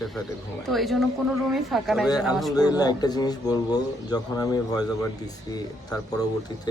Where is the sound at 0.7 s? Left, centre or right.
Centre.